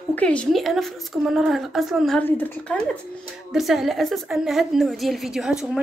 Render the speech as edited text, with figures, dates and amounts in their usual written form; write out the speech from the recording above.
وكيعجبني أنا في راسكم، أنا راه أصلا النهار اللي درت القناة درتها على أساس ان هاد النوع ديال الفيديوهات هما.